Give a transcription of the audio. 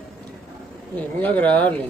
Es muy agradable.